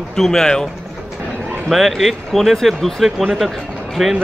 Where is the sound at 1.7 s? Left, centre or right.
Centre.